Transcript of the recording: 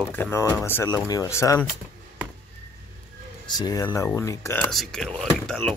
Que no va a ser la universal. Sí, es la única, así que ahorita lo